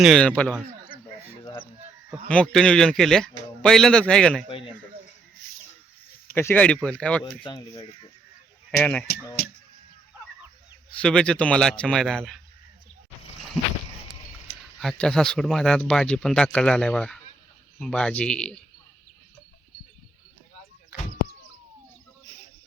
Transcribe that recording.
नियोजन पलवान? मोठं नियोजन केले पहिल्यांदाच आहे का नाही? पहिल्यांदा. कशी गाडी पळेल, काय वाटतं? चांगली गाडी. आहे का नाही? शुभेच्छा तुम्हाला आजच्या मैदानाला. आजच्या सासवड मैदानात बाजी पण दाखल झालाय बघा बाजी.